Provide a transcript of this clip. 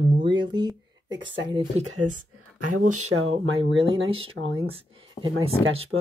I'm really excited because I will show my really nice drawings in my sketchbook.